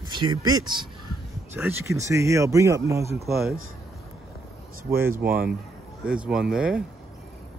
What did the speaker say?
Few bits. So as you can see here, I'll bring up nice and close. So where's one? There's one there.